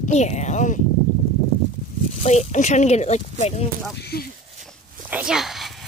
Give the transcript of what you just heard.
Here, wait, I'm trying to get it like right in the bump. Yeah.